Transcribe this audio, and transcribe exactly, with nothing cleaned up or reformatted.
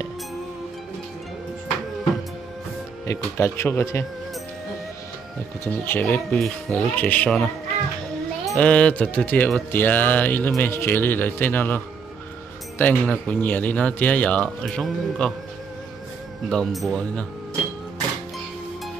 Ai cũng cá chô cái thế. Ai cũng tôi chế bé bự, rồi chế so nó. Ơ, từ từ thì ở tia ít lúc mình chế đi lấy tên nó luôn. Tên nó cũng nhiều đi nó tia nhỏ giống có đồng bùa đi nó.